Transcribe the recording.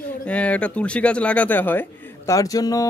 একটা তুলসী গাছ লাগাতে হয়, তার জন্য।